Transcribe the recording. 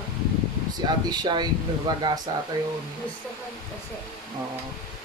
Si Ate Shine Ragasa ata yun. Gusto ko kasi. Oo.